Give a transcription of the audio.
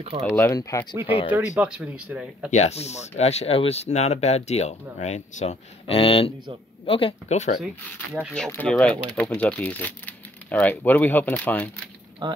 11 packs of cards. We paid $30 for these today at the flea market. Actually, it was not a bad deal, right? So, and these up. Okay, go for it. See? You actually open up You're right. That way. Opens up easy. All right, what are we hoping to find?